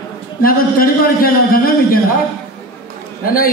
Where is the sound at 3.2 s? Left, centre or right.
Left.